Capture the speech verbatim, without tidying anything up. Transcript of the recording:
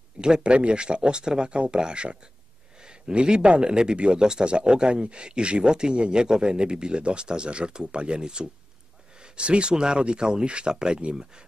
Gle, premješta ostrva kao prašak. Ni Liban ne bi bio dosta za oganj i životinje njegove ne bi bile dosta za žrtvu paljenicu. Svi su narodi kao ništa pred njim.